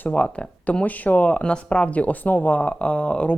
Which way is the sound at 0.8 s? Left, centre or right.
Left.